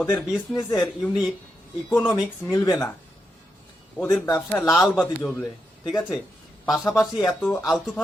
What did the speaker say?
ওদের বিজনেসের unit economics মিলবে না, ওদের ব্যবসায় লাল বাতি জ্বলবে, ঠিক আছে? পাশাপাশি এত আলতু।